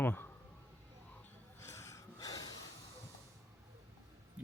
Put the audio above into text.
Ama.